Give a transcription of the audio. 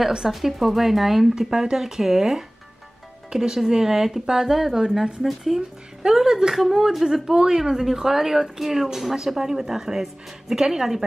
הוספתי פה בעיניים טיפה יותר כהה, כדי שזה ייראה טיפה זה, ועוד נצנצים. ולא יודעת, זה חמוד וזה פורים, אז אני יכולה להיות כאילו מה שבא לי בתכלס. זה כן נראה טיפה.